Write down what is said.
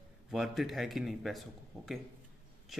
Worth it है कि नहीं पैसों को। ओके।